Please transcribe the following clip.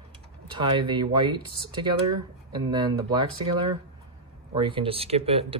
Tie the whites together and then the blacks together, or you can just skip it.